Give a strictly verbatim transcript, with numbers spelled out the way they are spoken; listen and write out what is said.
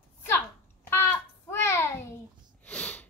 So, part three.